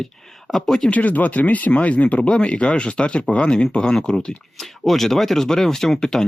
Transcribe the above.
А потім через 2-3 місяці мають з ним проблеми і кажуть, що стартер поганий, він погано крутить. Отже, давайте розберемо в цьому питанні.